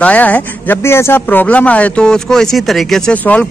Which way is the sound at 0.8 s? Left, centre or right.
Left.